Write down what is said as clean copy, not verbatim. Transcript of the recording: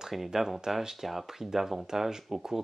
Entraîné davantage, qui a appris davantage au cours.